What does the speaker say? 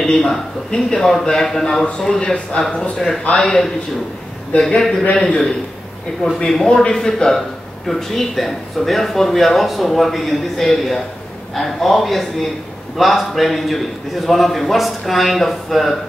Edema. So think about that when our soldiers are posted at high altitude, they get the brain injury, it would be more difficult to treat them. So therefore we are also working in this area, and obviously blast brain injury. This is one of the worst kind of